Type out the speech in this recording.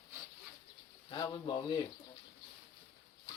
แล้วไปบอกนี่